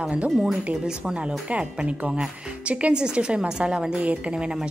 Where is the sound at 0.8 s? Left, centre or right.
Centre.